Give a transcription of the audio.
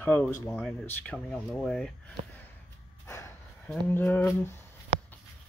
Hose line is coming on the way. And.